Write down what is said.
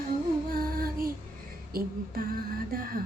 ಹೂವಾಗಿ ಇಂಪಾದ.